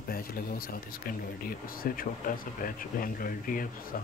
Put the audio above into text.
Patch लगा हुआ साथ इसका एम्ब्रॉयडरी है, उससे छोटा सा पैच एम्ब्रॉयडरी है।